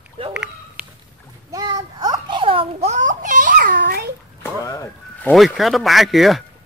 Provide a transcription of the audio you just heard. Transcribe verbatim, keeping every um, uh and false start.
Được, út cái quần của Út té rồi. Ôi, cá nó bay kìa.